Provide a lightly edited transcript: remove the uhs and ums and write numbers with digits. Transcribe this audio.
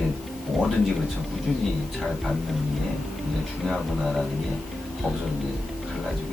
뭐든지 그렇죠. 꾸준히 잘 받는 게 굉장히 중요하구나라는 게 거기서 이제 갈라지고.